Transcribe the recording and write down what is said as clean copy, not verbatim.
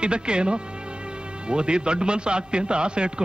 ಇದಕ್ಕೆ ಏನೋ ಓದಿ ದೊಡ್ಡ ಮನ್ಸು ಆಗ್ತಿ ಅಂತ ಆಸೆ ಇಟ್ಕೊಂಡು.